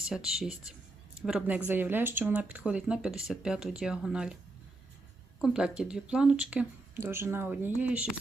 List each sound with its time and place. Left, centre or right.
0.1 s speech: centre
5.4 s speech: centre